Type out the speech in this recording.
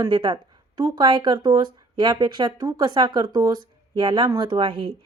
देतात. तू काय करतोस यापेक्षा तू कसा करतोस याला महत्त्व आहे.